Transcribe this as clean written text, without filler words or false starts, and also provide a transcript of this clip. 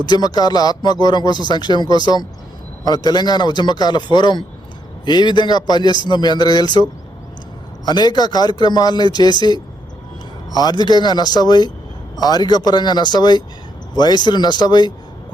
ఉద్యమకారుల ఆత్మగౌరవం కోసం, సంక్షేమం కోసం మన తెలంగాణ ఉద్యమకారుల ఫోరం ఏ విధంగా పనిచేస్తుందో మీ అందరికీ తెలుసు. అనేక కార్యక్రమాలని చేసి ఆర్థికంగా నష్టపోయి, ఆరోగ్యపరంగా నష్టపోయి, వయసును నష్టపోయి,